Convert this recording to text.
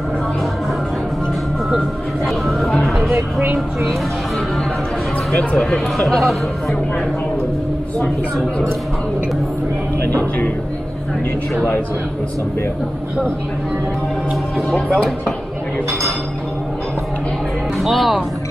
The cream cheese. It's better. Super salty. I need to neutralize it with some beer. Your pork belly? Thank you. Oh.